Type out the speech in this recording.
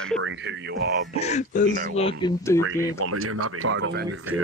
Remembering who you are, but That's no one fucking too good. really wanting to But you're not part of be involved with anything.